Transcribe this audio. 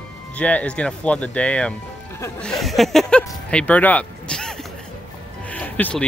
Jet is going to flood the dam. Hey, bird up. Just leave.